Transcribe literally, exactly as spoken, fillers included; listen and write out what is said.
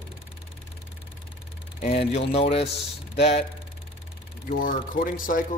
And you'll notice that your coating cycle